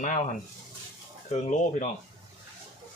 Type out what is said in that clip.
มาหัน เครื่องโลพี่น้อง